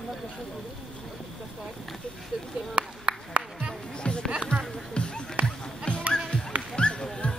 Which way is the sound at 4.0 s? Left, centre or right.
Left.